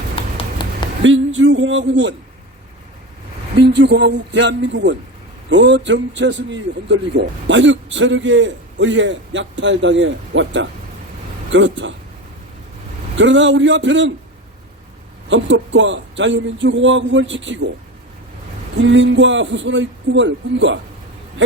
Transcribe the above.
민주공화국 대한민국은 그 정체성이 흔들리고 반역 세력에 의해 약탈당해 왔다. 그렇다. 그러나 우리 앞에는 헌법과 자유민주공화국을 지키고 국민과 후손의 꿈과.